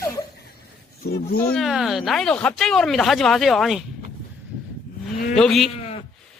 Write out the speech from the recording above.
이제부터는 난이도 갑자기 오릅니다. 하지 마세요. 아니. 여기.